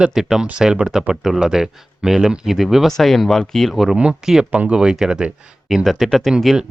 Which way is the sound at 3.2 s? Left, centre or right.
Centre.